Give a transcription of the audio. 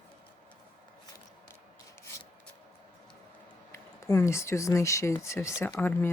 Повністю знищується вся армія.